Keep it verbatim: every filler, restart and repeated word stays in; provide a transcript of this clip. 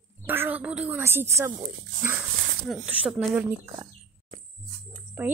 Пожалуй, буду его носить с собой. Чтоб наверняка.